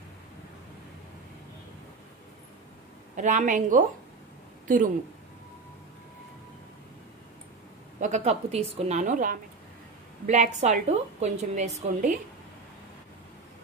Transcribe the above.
Raw mango తురుము ఒక cup తీసుకున్నాను. బ్లాక్ సాల్ట్ కొంచెం వేసుకోండి.